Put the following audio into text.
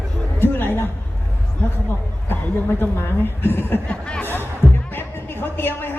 ชื่ออะไรล่ะ แล้วเขาบอกไก่ยังไม่ต้องมาไง เดี๋ยวแป๊บนึงนี่เขาเตรียมไว้ให้